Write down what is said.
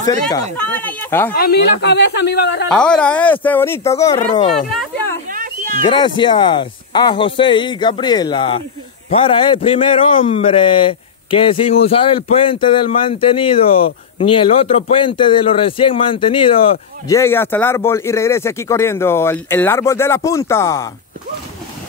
Cerca. ¿Ah? A mí la cabeza me iba a agarrar. Ahora este bonito gorro. Gracias. Gracias a José y Gabriela. Para el primer hombre que sin usar el puente del mantenido ni el otro puente de lo recién mantenido llegue hasta el árbol y regrese aquí corriendo. El árbol de la punta.